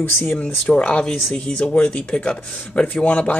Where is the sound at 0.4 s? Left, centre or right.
Left.